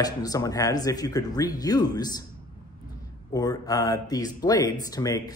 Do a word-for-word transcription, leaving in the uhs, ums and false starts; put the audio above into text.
Question someone had is if you could reuse or uh, these blades to make